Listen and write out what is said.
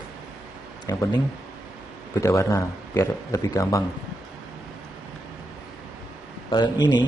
Yang penting beda warna biar lebih gampang. Kalau yang ini